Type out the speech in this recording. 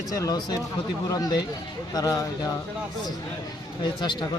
লসের ক্ষতিপূরণ দেয়, তারা এটা এই চেষ্টা করে।